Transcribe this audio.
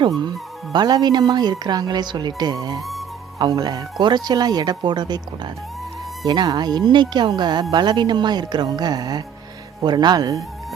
பலவீனமாக இருக்கிறாங்களே சொல்லிட்டு அவங்கள குறைச்சலாக எடை போடவே கூடாது. ஏன்னா இன்னைக்கு அவங்க பலவீனமாக இருக்கிறவங்க ஒரு நாள்